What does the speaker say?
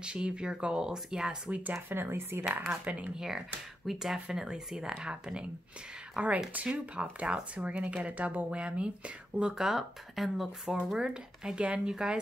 Achieve your goals. Yes, we definitely see that happening here. We definitely see that happening. All right, two popped out, so we're going to get a double whammy. Look up and look forward. Again, you guys,